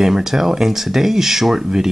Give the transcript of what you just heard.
GamerTell. In today's short video,